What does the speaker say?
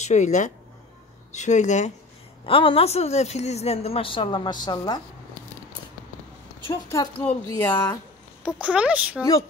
Şöyle. Şöyle. Ama nasıl da filizlendi maşallah maşallah. Çok tatlı oldu ya. Bu kurumuş mu? Yok.